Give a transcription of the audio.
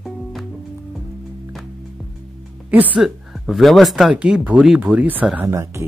इस व्यवस्था की भूरी भूरी सराहना की।